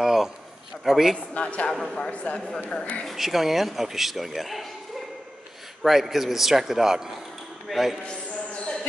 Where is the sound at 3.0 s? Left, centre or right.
Centre.